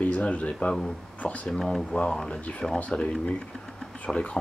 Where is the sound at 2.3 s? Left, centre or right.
Left.